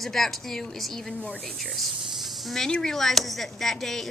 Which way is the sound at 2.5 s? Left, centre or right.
Centre.